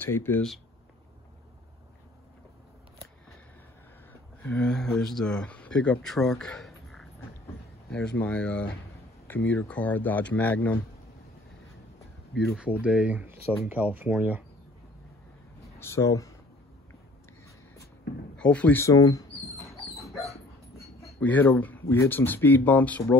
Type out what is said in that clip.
Tape is. There's the pickup truck. There's my commuter car, Dodge Magnum. Beautiful day, Southern California. So hopefully soon we hit some speed bumps, a